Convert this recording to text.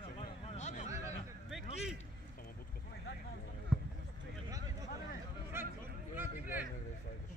Samo Butko.